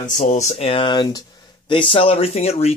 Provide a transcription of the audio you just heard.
Pencils, and they sell everything at retail.